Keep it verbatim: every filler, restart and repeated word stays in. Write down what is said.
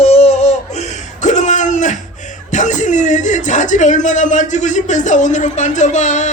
그동안 당신이 내 자지를 얼마나 만지고 싶어서 오늘은 만져봐.